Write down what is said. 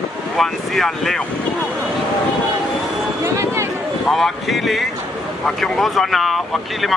Kuanzia leo. Mawakili wakiongozwa na wakili.